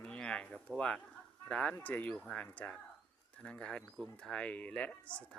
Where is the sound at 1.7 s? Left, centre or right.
Left.